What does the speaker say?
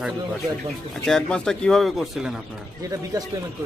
30%। আচ্ছা, অ্যাডভান্সটা কিভাবে করছিলেন আপনারা? যেটা বিকাশ পেমেন্ট।